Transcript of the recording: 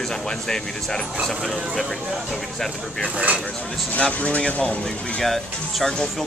On Wednesday, and we decided to do something a little different. So we decided to brew beer for our anniversary. This is not brewing at home. We got charcoal.